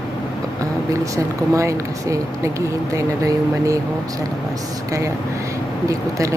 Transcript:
Bilisan kumain kasi naghihintay na daw yung maneho sa labas. Kaya hindi ko talaga.